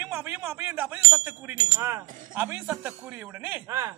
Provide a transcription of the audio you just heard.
அபயம் அபயம் என்று அபயம் சத்த கூறினேன். அபயம் சத்த கூறிய உடனே.